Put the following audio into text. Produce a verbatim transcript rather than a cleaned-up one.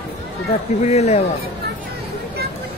ଇଟା ଟିଭିରେ ଲେବା।